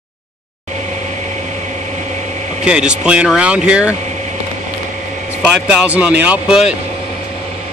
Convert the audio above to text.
Okay, just playing around here. It's 5,000 on the output.